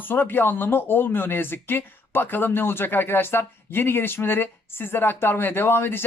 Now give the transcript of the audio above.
Sonra bir anlamı olmuyor ne yazık ki. Bakalım ne olacak arkadaşlar. Yeni gelişmeleri sizlere aktarmaya devam edeceğim.